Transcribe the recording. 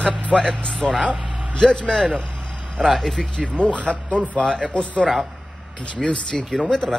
خط فائق السرعة جات معنا، راه effectivement خط فائق السرعة 360 كيلومتر.